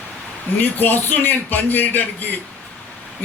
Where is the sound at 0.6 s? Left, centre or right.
Left.